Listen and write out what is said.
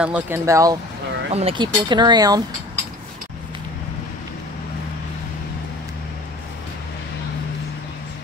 Looking, Belle. All right. I'm gonna keep looking around.